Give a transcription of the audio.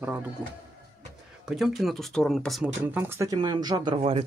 Радугу. Пойдемте на ту сторону посмотрим. Там, кстати, моя мжа дрова.